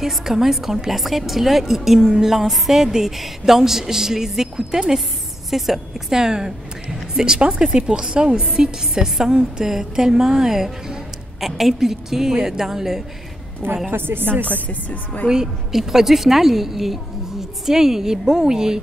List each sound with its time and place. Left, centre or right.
0.0 s a woman's voice: centre
2.5 s speech: centre
2.8 s a woman's voice: centre
13.8 s a woman's voice: right
14.4 s speech: left
15.2 s a woman's voice: centre